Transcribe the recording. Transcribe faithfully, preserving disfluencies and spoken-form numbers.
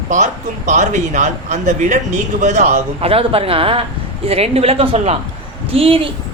பார்க்கும் பார்வையினால் அந்த விடம் நீங்குவது ஆகும். அதாவது பாருங்க, இது ரெண்டு விளக்கம் சொல்லலாம். கீரி.